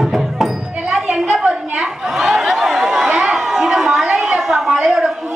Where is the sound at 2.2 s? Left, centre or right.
Centre.